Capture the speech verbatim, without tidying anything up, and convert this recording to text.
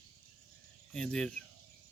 এদের।